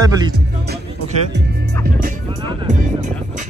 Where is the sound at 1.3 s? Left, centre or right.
Right.